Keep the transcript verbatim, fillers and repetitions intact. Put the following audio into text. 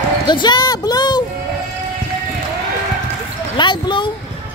Good job, Blue. Light blue.